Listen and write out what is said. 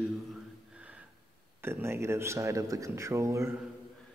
The negative side of the controller.